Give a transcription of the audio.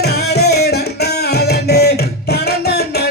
நானே நன்னாதனே தனநன்ன.